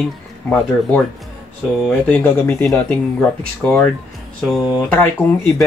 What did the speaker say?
motherboard. So, ito yung gagamitin nating graphics card. So, try kong